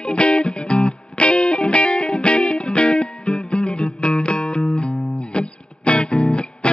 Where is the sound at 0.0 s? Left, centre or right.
Left.